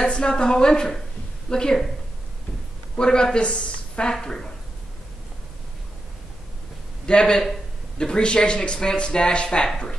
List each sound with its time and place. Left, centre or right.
0.0 s speech: centre
3.0 s speech: centre
7.1 s speech: centre